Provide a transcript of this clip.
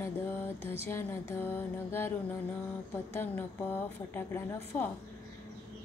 દ, ધજાનો the, નગારુંનો ન, પતંગનો પ, ફટાકડાનો ફ.